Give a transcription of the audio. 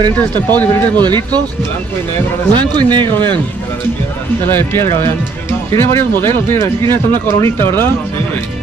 Diferentes estampados, diferentes modelitos. Blanco y negro. Blanco y negro, vean. De la de piedra. De la de piedra, vean. Tiene varios modelos, miren, aquí tiene hasta una coronita, ¿verdad? Sí.